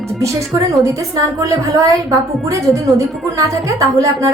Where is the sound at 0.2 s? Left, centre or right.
Right.